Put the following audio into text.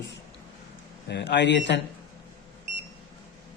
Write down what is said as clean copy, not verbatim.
Ayrıyeten.